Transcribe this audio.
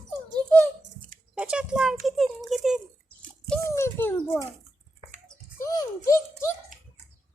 Gidin. Böcekler gidin gidin. Gitmedim bu. Gidin git git.